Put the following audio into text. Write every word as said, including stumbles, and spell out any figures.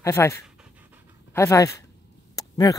High five. High five. Miracle.